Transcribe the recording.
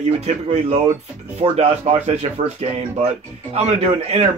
You would typically load for DOSBox as your first game, but I'm going to do an